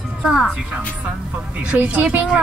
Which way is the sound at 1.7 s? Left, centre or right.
Right.